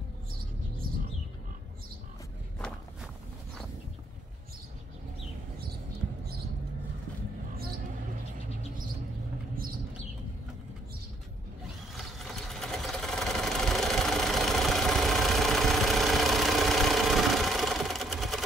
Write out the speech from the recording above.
(no speech)